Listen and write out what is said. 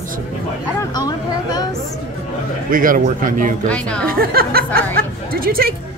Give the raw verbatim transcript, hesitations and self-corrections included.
I don't own a pair of those. We got to work on you, girlfriend. I know. I'm sorry. Did you take?